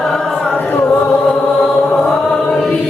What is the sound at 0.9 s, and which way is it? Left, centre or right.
Chant, centre.